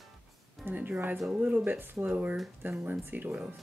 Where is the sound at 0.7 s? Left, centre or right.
Right.